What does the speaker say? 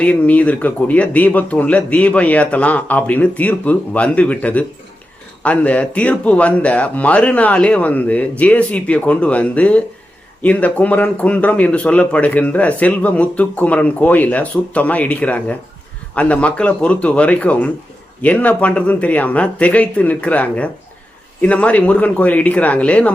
மீது இருக்கக்கூடிய தீபத்தூண்ல தீபம் ஏத்தலாம் அப்படின்னு தீர்ப்பு வந்து விட்டது. அந்த தீர்ப்பு வந்த மறுநாளே வந்து ஜேசிபியை கொண்டு வந்து இந்த குமரன் குன்றம் என்று சொல்லப்படுகின்ற செல்வ முத்துக்குமரன் கோயிலை சுத்தமாக இடிக்கிறாங்க. அந்த மக்களை பொறுத்த வரைக்கும் என்ன பண்றதுன்னு தெரியாம திகைத்து நிற்கிறாங்க. இந்த மாதிரி முருகன் கோயிலை இடிக்கிறாங்களே, நம்ம